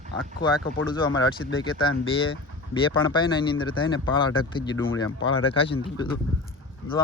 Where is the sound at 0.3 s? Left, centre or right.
Left.